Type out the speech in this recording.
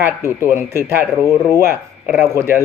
าตุอยู่ตัวนึงคือธาตุรู้รู้ว่าเราควรจะ